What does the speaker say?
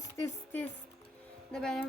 Tez, tez. Deb.